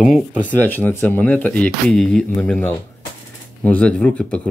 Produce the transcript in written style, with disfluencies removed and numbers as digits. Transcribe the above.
Кому присвячена ця монета і який її номінал? Можу взяти в руки, покрутити.